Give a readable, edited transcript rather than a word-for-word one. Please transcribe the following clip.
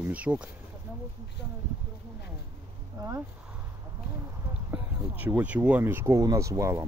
Мешок. А? Чего-чего, а мешков у нас валом.